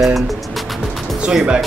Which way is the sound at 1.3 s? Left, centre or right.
Centre.